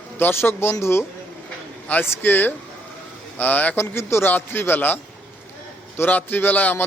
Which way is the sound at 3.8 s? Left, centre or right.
Left.